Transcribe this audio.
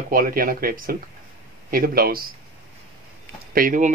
குவாலிட்டியான grape silk. இது blouse. இப்போ இதுவுமே.